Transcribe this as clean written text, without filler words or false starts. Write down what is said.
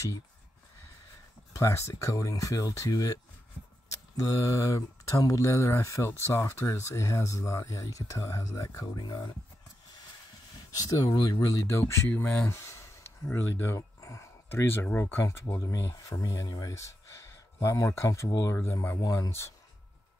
Cheap plastic coating feel to it. The tumbled leather, I felt softer. It has a lot, yeah, you can tell it has that coating on it. Still really, really dope shoe, man. Really dope. Threes are real comfortable to me, for me anyways. A lot more comfortable than my ones.